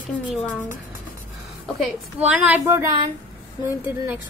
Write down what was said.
Taking me long. Okay, one eyebrow done. Moving to the next.